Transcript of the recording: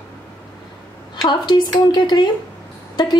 Half tea spoon के करीब।